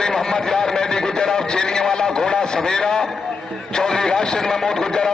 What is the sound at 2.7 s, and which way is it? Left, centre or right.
Speech, left.